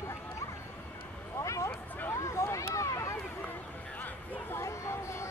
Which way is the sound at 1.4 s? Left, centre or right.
Left.